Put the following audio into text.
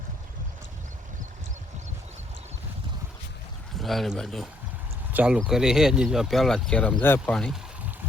બાજુ ચાલુ કરી છે હજી, જો પહેલાં જ કેરમ જાય પાણી.